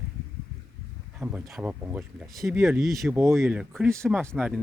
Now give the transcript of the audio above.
한번 잡아본 것입니다. 12월 25일 크리스마스 날인데.